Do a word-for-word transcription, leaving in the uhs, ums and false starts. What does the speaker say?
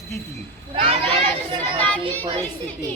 स्थिती. राजा दशरथाची परिस्थिती.